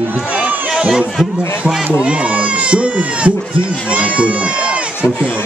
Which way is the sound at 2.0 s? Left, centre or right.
Right.